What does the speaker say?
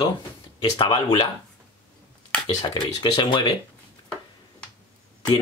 Esta válvula, esa que veis que se mueve, tiene